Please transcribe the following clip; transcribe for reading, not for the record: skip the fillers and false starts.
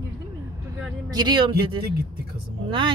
Girdi mi? Dur bir arayayım ben. Giriyorum dedi. Gitti gitti kızım. Nein.